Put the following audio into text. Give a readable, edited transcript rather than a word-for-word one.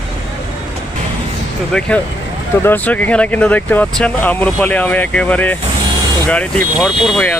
তো দর্শক, এখানে কিন্তু দেখতে পাচ্ছেন আম্রপালি আমে একেবারে গাড়িটি ভরপুর হয়ে।